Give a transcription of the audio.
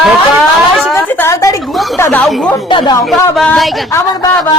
খোকা এসে গেছে, তাড়াতাড়ি ঘুমটা দাও, ঘুমটা দাও। বাবা, আমার বাবা।